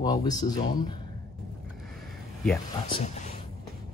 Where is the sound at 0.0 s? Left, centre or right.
Centre.